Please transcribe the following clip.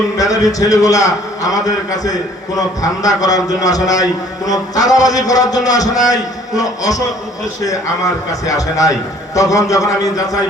মেধাবী ছেলেগুলা আমাদের কাছে কোনো ধান্দা করার জন্য আসে নাই, কোনো চাঁদাবাজি করার জন্য আসে নাই, কোনো অসৎ উদ্দেশ্যে আমার কাছে আসে নাই। তখন যখন আমি যাচাই